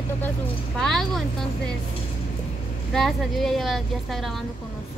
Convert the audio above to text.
Toca su pago, entonces gracias a Dios ya está grabando con nosotros.